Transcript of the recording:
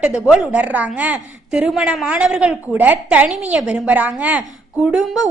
போல் உணர்றாங்க. திருமணமானவர்கள் கூட தனிமையை விரும்புறாங்க. குடும்ப